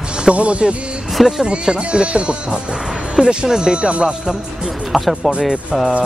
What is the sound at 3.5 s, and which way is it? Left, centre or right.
Speech, right.